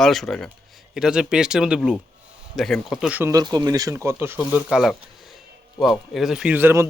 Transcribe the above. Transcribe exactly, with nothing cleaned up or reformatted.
বারোশো টাকা। এটা হচ্ছে পেস্টের মধ্যে ব্লু। দেখেন কত সুন্দর কম্বিনেশন, কত সুন্দর কালার। ওয়াও, এটা হচ্ছে ফিরোজার মধ্যে।